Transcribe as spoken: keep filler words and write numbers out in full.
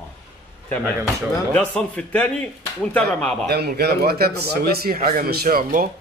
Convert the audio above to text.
تمام. حاجة ما شاء الله. ده الصنف الثاني ونتابع مع بعض. ده المرجان أبو قتب السويسي، حاجة ما شاء الله.